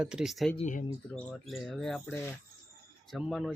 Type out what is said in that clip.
30 થઈ ગઈ છે મિત્રો, એટલે હવે આપણે જમવાનું.